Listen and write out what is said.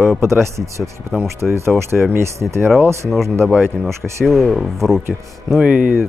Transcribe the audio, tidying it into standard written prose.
Подрастить все-таки, потому что из-за того, что я месяц не тренировался, нужно добавить немножко силы в руки. Ну и